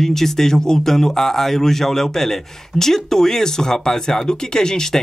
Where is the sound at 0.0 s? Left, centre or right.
Centre.